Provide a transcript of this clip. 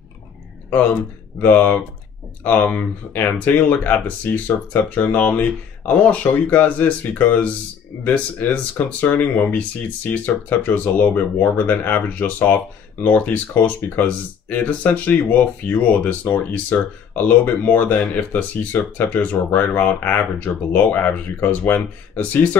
And taking a look at the sea surface temperature anomaly, I want to show you guys this because this is concerning when we see sea surface temperature is a little bit warmer than average just off northeast coast, because it essentially will fuel this nor'easter a little bit more than if the sea surface temperatures were right around average or below average, because when the sea